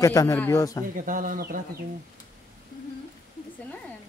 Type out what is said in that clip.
Que estás nerviosa. ¿Y el que estaba lavando trastes, quién es? Ese no es.